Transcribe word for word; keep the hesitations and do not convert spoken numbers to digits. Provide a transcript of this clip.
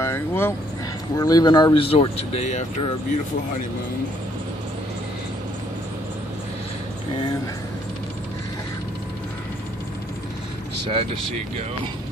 All right, well, we're leaving our resort today after our beautiful honeymoon. And sad to see it go.